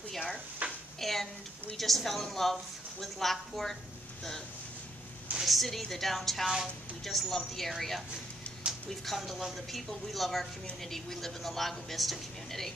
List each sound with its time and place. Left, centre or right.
0.6 s a sound: right
0.9 s a woman's voice: centre
5.3 s a woman's voice: centre
9.0 s a woman's voice: centre